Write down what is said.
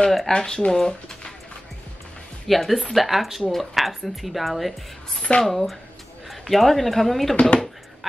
This is the actual absentee ballot. So y'all are gonna come with me to vote.